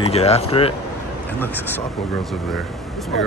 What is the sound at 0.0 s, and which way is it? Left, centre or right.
Speech, centre.